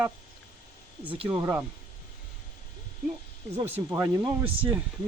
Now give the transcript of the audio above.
За кілограм. Ну, зовсім погані новості.